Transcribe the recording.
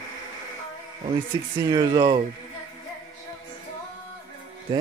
Only 16 years old.